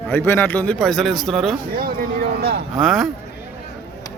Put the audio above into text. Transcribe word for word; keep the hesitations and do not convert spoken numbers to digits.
అయిపోయినట్లుంది, పైసలు ఇస్తున్నారు. ఆ?